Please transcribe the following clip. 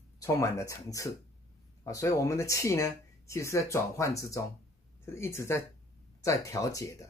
充满了层次啊，所以我们的气呢，其实在转换之中，就是一直在调节的。